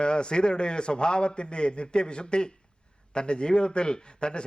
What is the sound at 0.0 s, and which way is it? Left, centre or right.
Speech, left.